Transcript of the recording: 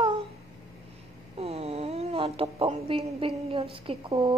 Nantok pang bingbing yun, ko.